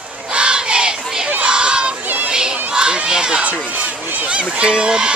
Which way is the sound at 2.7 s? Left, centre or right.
Right.